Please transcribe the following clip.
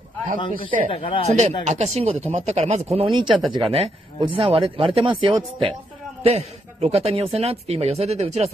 パンクして、そんで赤信号で止まったから、まずこのお兄ちゃんたちがね、おじさん割れてますよ、っつって。で、路肩に寄せなっつって今寄せてて、うちら。